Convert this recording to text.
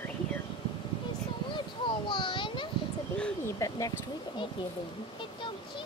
It's a little one. It's a baby, but next week it won't be a baby. It's so cute.